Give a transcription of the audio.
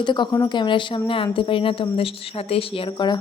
তো কখনো ক্যামেরার সামনে আনতে পারি না, তোমাদের সাথে শেয়ার করা।